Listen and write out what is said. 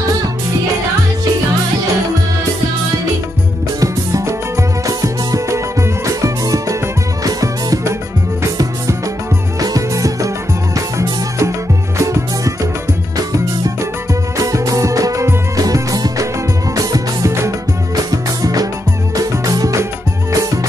يا العاشق على ما تعاني.